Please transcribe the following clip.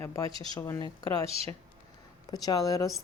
Я бачу, що вони краще почали рости.